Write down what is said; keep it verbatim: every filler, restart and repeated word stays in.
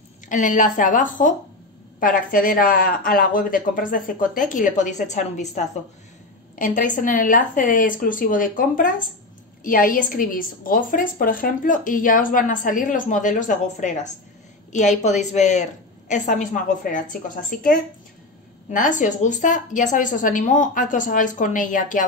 El enlace abajo para acceder a, a la web de compras de Cecotec y le podéis echar un vistazo. Entráis en el enlace de exclusivo de compras y ahí escribís gofres, por ejemplo, y ya os van a salir los modelos de gofreras. Y ahí podéis ver esta misma gofrera, chicos. Así que, nada, si os gusta, ya sabéis, os animo a que os hagáis con ella aquí abajo.